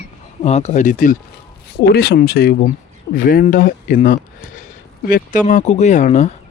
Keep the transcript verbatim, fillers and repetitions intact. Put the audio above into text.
ആ കാര്യത്തിൽ ഒരു സംശയവും വേണ്ട എന്ന് വ്യക്തമാക്കുകയാണ്.